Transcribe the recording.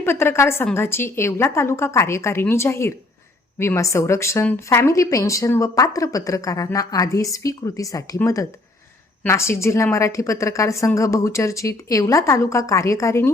पत्रकार संघाची येवला तालुका कार्यकारिणी जाहीर. विमा संरक्षण, फॅमिली पेन्शन व पात्र पत्रकारांना आधी स्वीकृतीसाठी मदत. नाशिक जिल्हा मराठी पत्रकार संघ बहुचर्चित येवला तालुका कार्यकारिणी.